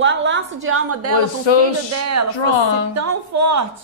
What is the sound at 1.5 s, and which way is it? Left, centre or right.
Speech, left.